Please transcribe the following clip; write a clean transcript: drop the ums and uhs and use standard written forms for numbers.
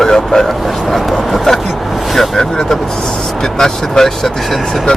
Toyota jakaś na to. To taki, ja wiem, ile to będzie z 15-20 tysięcy.